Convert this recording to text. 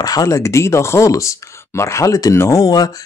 مرحلة جديدة خالص، مرحلة ان هو.